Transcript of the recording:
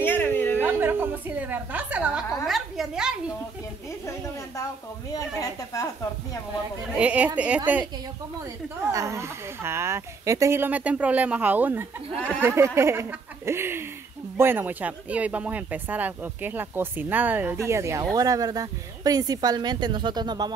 No, pero como si de verdad se la va a comer, viene ahí. Como quien dice, hoy no me han dado comida, que este pedazo de tortilla me voy a comer. Que yo como de todo. Ajá. Este sí lo mete en problemas a uno. Bueno, mucha, y hoy vamos a empezar a lo que es la cocinada del día de ahora, ¿verdad? Principalmente nosotros nos vamos